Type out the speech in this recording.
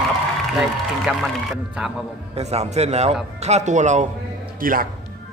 ครับได้ชิงแชมป์มา1เป็น3ครับผม เป็น3เส้นแล้ว ครับ ค่าตัวเรากี่หลัก